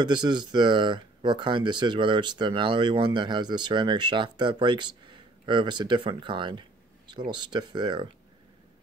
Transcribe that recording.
This is what kind this is, whether it's the Mallory one that has the ceramic shaft that breaks, or if it's a different kind. It's a little stiff there.